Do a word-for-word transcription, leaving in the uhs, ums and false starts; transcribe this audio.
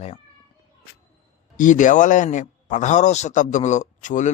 ఈ దేవాలయాన్ని పదహారవ శతాబ్దంలో చోళులు.